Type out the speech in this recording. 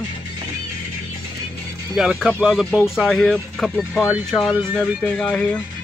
We got a couple other boats out here, a couple of party charters and everything out here.